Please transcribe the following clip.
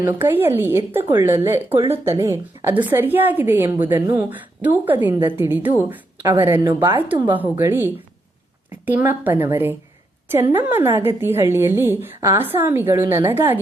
ಕೈಯಲ್ಲಿ ಎತ್ತುಕೊಳ್ಳುತ್ತಲೇ ಅದು ಸರಿಯಾಗಿದೆ ಎಂಬುದನ್ನು ತೂಕದಿಂದ ತಿಳಿದು ಅವರನ್ನು ಬಾಯ್ತುಂಬ ಹೊಗಳಿ, ತಿಮ್ಮಪ್ಪನವರೇ, ಚೆನ್ನಮ್ಮ ನಾಗತಿಹಳ್ಳಿಯಲ್ಲಿ ಆಸಾಮಿಗಳು ನನಗಾಗಿ.